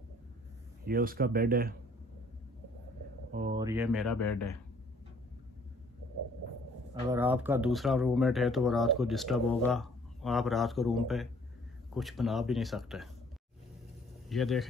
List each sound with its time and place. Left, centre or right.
0.8 s speech: right
3.5 s speech: centre
6.9 s speech: centre
14.3 s speech: centre